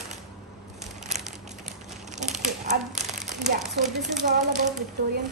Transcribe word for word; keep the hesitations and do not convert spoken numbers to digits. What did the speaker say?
Okay, ಅದು yeah, so this is all about Victorian.